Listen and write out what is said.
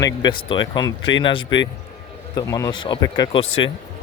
অনেক ব্যস্ত, এখন ট্রেন আসবে তো মানুষ অপেক্ষা করছে।